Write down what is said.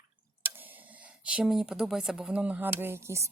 Ще мені подобається, бо воно нагадує якийсь.